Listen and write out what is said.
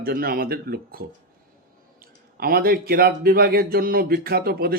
জন্য আমাদের লক্ষ্য। আমাদের কেরাত বিভাগের জন্য বিখ্যাত।